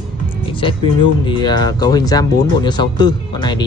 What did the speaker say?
XS Premium thì cấu hình RAM 4 bộ nhớ 64. Con này thì